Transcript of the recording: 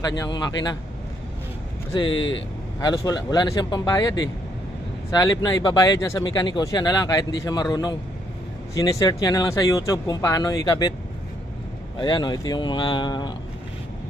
Kanyang makina. Kasi halos wala na siyang pambayad eh. Sa halip na ibabayad niya sa mekaniko, siya na lang kahit hindi siya marunong. Sinesearch niya na lang sa YouTube kung paano ikabit. Ayan oh, ito yung mga.